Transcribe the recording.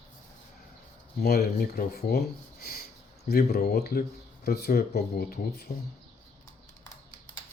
Має мікрофон, віброотлік, працює по Bluetooth.